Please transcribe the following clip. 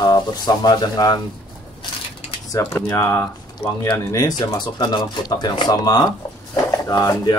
Bersama dengan saya punya wangian ini, saya masukkan dalam kotak yang sama dan dia.